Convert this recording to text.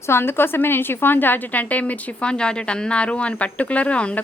So అందుకోసమే నేను chiffon georgette అంటే మీరు షిఫాన్ జార్జెట్ అన్నారు అని పర్టికులర్గా.